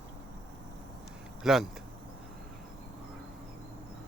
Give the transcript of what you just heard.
Гляньте.